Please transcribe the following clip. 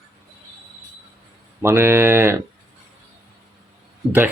মানে।